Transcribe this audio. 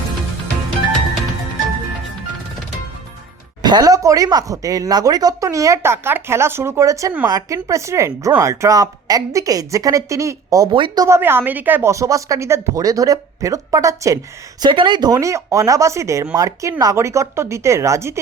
ফেলো করি মাখোতেল, নাগরিকত্ব নিয়ে টাকার খেলা শুরু করেছেন মার্কিন প্রেসিডেন্ট ডোনাল্ড ট্রাম্প। একদিকে যেখানে তিনি অবৈধভাবে আমেরিকায় বসবাসকারীদের ধরে ধরে ফেরত পাঠাচ্ছেন, সেখানেই ধনী অনাবাসীদের মার্কিন নাগরিকত্ব দিতে রাজি।